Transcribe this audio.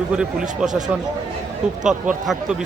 করে পুলিশ প্রশাসন খুব তৎপর থাকতো।